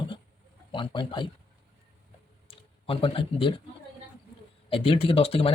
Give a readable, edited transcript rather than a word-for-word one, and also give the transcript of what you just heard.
হবে? 1.5, 1.5, দেড়। এই দেড় থেকে 10 থেকে।